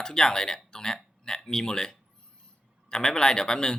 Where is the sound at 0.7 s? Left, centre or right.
Centre.